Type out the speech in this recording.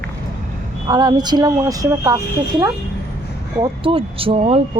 আর আমি ছিলাম ওয়াশরুমে কাচতেছিলাম, কত জল।